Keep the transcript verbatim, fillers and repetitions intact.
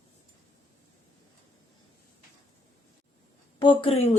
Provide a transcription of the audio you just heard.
Покрили.